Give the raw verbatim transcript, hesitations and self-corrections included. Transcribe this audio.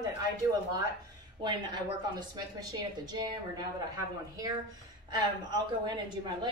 That I do a lot when I work on the Smith machine at the gym, or now that I have one here. Um, I'll go in and do my leg.